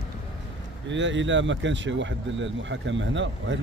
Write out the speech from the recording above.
إلى ما كانش واحد المحاكمة هنا. وهذه.